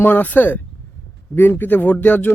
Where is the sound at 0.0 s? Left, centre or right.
Left.